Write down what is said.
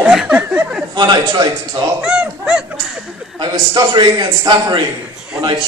When I tried to talk. I was stuttering and stammering when I